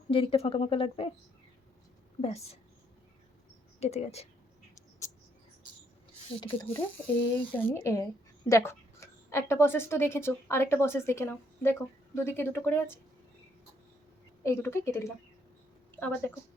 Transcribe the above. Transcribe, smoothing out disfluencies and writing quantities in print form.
যেদিকটা ফাঁকা ফাঁকা লাগবে, ব্যাস কেটে গেছে। এটাকে ধরে এইটা নিয়ে এ দেখো, একটা প্রসেস তো দেখেছো, আরেকটা প্রসেস দেখে নাও। দেখো দুদিকে দুটো করে আছে, এই দুটোকে কেটে দিলাম। আবার দেখো।